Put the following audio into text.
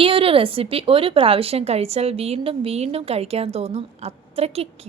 ഈ ഒരു റെസിപ്പി ഒരു പ്രാവശ്യം കഴിച്ചാൽ വീണ്ടും വീണ്ടും കഴിക്കാൻ തോന്നും. അത്രയ്ക്ക്.